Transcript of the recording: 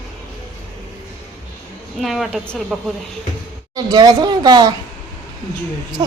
नाही वाटत, चल बघू दे. जेवायचं नाही का?